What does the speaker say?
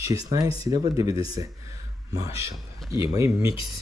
16 лева 90. Машалла. Има и микс.